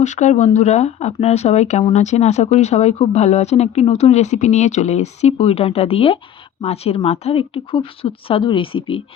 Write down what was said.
নমস্কার বন্ধুরা, আপনারা সবাই কেমন আছেন? আশা করি সবাই খুব ভালো আছেন। একটি নতুন রেসিপি নিয়ে চলে এসেছি, পুঁই ডাঁটা দিয়ে মাছের মাথার একটি খুব সুস্বাদু রেসিপি।